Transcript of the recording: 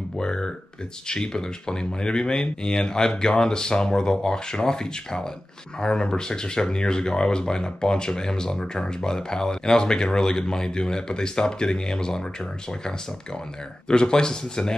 where it's cheap and there's plenty of money to be made. And I've gone to some where they'll auction off each pallet. I remember 6 or 7 years ago, I was buying a bunch of Amazon returns by the pallet, and I was making really good money doing it, but they stopped getting Amazon returns, so I kind of stopped going there. There's a place in Cincinnati